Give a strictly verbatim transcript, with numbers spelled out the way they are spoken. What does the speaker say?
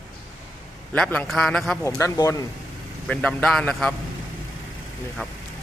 แรปหลังคานะครับผมด้านบนเป็นดำด้านนะครับ นี่ครับ